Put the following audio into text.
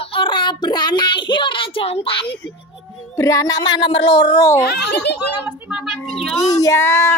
Ora beranak iki ora jantan. Beranak mah nomor 2. Ora mesti manaki ya. Iya.